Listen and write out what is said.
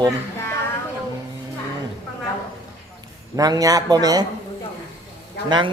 ม นั่งยากบ่แม่ นั่ง